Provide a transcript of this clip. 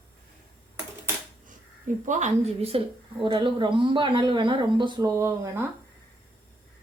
இப்போது 5 விசில். ஓரளவுக்கு ரொம்ப அனல் வேணாம், ரொம்ப ஸ்லோவாகவும் வேணாம்.